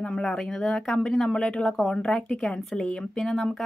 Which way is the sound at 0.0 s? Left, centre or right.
Centre.